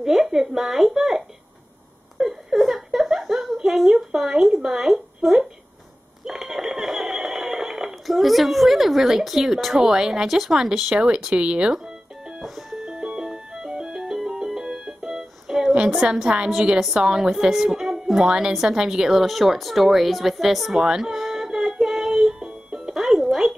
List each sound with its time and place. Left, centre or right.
0.0 s speech: centre
2.1 s a sound: centre
10.2 s a woman's voice: centre; by 11.7 s right
11.7 s music: centre
16.0 s a woman's voice: centre
20.8 s a sound: centre
21.8 s music: centre
22.9 s music: centre